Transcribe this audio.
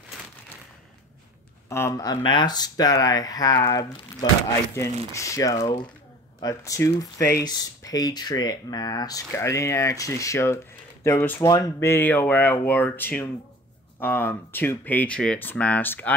A mask that I have, but I didn't show. A Two-Face Patriot mask. I didn't actually show. There was one video where I wore two Patriots masks.